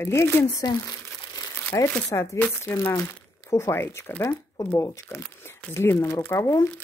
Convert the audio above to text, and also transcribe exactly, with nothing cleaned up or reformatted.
Леггинсы. А это, соответственно, фуфаечка, да, футболочка с длинным рукавом.